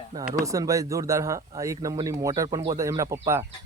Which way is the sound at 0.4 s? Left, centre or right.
Centre.